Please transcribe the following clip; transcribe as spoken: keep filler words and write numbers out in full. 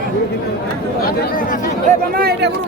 এটা।